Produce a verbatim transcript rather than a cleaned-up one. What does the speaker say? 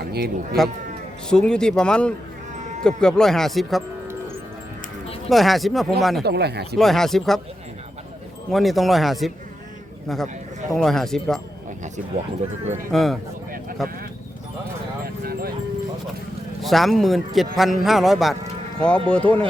ไงลูก ครับ สูงอยู่ที่ประมาณเกือบเกือบร้อยห้าสิบครับร้อยห้าสิบนะผมมาเนี่ย ต้องร้อยห้าสิบ ร้อยห้าสิบครับงวดนี้ต้องร้อยห้าสิบนะครับ ต้องร้อยห้าสิบแล้ว ร้อยห้าสิบบวกคุณเลยเพื่อน เออครับสามหมื่นเจ็ดพันห้าร้อยบาท ขอเบอร์โทรหนะ